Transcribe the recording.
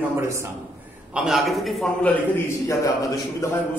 নম্বরের সাম। আমি আগে থেকে ফর্মুলা লিখে দিয়েছি যাতে আপনাদের সুবিধা হয়।